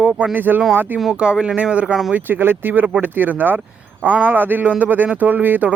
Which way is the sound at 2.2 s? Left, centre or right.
Right.